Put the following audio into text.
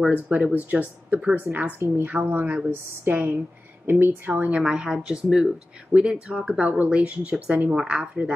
But it was just the person asking me how long I was staying and me telling him I had just moved. We didn't talk about relationships anymore after that.